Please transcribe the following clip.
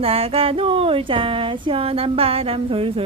나가 놀자. 시원한 바람 솔솔.